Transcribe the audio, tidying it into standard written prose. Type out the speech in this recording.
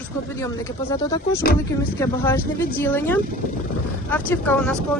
Склопідйомники позаду також, велике міське багажне відділення. Автівка у нас повністю.